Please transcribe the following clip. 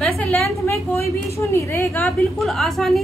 वैसे लेंथ में कोई भी इशू नहीं रहेगा, बिल्कुल आसानी।